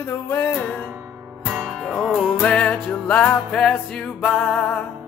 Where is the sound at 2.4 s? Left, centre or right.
Centre.